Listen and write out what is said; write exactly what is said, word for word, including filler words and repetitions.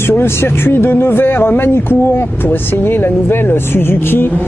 Sur le circuit de Nevers-Magny-Cours pour essayer la nouvelle Suzuki.